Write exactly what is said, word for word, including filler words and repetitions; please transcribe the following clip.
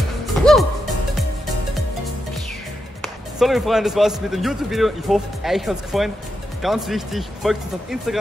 Woo! So, liebe Freunde, das war's mit dem YouTube-Video. Ich hoffe, euch hat's gefallen. Ganz wichtig, folgt uns auf Instagram.